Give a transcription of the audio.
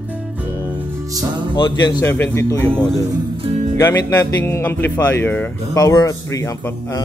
Ayan. Audience 72 yung model. Gamit nating amplifier, power at preamp.